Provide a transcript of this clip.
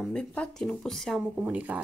Infatti non possiamo comunicare.